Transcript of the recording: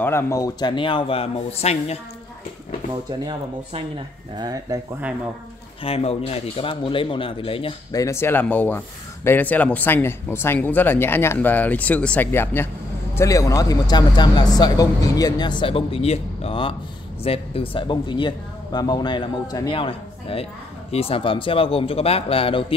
Đó là màu Chanel và màu xanh nhá. Màu Chanel và màu xanh như này. Đấy, đây có hai màu. Hai màu như này thì các bác muốn lấy màu nào thì lấy nhá. Đây nó sẽ là màu xanh này, màu xanh cũng rất là nhã nhặn và lịch sự sạch đẹp nhá. Chất liệu của nó thì 100% là sợi bông tự nhiên nhá, sợi bông tự nhiên. Đó, dệt từ sợi bông tự nhiên. Và màu này là màu Chanel này. Đấy. Thì sản phẩm sẽ bao gồm cho các bác là đầu tiên.